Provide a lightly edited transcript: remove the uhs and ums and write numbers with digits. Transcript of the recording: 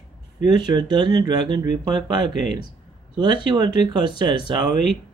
future Dungeons & Dragons 3.5 games. So let's see what the three cards says, shall we?